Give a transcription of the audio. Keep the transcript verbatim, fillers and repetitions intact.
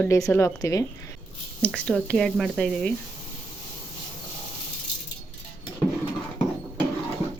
ಡೇಸಲ್ಲೂ ಹಾಕ್ತೀವಿ. ನೆಕ್ಸ್ಟು ಅಕ್ಕಿ ಆ್ಯಡ್ ಮಾಡ್ತಾಯಿದ್ದೀವಿ.